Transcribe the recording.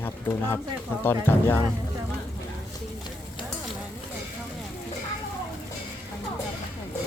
ครับดูนะครับขั้นตอนการย่าง